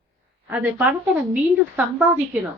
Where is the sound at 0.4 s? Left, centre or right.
Centre.